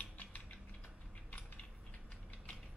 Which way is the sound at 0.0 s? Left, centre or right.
Left.